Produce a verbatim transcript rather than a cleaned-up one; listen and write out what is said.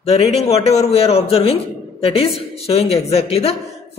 The reading whatever we are observing, that is showing exactly the.